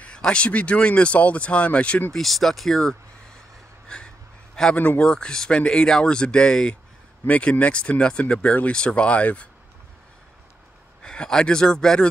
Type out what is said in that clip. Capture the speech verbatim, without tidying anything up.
I should be doing this all the time. I shouldn't be stuck here having to work, spend eight hours a day making next to nothing to barely survive. I deserve better.